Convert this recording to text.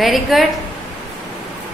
Very good.